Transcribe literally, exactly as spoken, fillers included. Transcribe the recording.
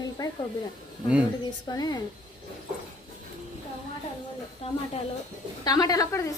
ఉల్లిపాయ, కొబ్బరి ఒకటి తీసుకొని టమాటాలు టమాటాలు టమాటాలు ఒక్కటి.